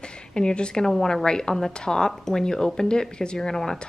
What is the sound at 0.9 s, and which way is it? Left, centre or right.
Speech, centre.